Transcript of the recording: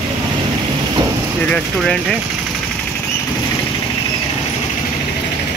ये रेस्टोरेंट है।